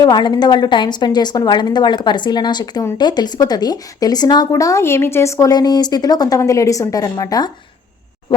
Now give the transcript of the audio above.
వాళ్ళ మీద వాళ్ళు టైం స్పెండ్ చేసుకొని వాళ్ళ మీద వాళ్ళకి పరిశీలన శక్తి ఉంటే తెలిసిపోతుంది. తెలిసినా కూడా ఏమీ చేసుకోలేని స్థితిలో కొంతమంది లేడీస్ ఉంటారనమాట.